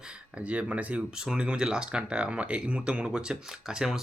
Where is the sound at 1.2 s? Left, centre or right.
Centre.